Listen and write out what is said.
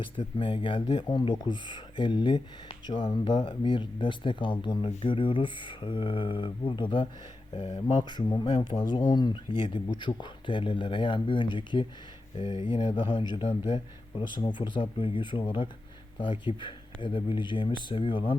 Test etmeye geldi. 19.50 civarında bir destek aldığını görüyoruz. Burada da maksimum en fazla 17.5 TL'lere, yani bir önceki yine daha önceden de burasının fırsat bölgesi olarak takip edebileceğimiz seviye olan.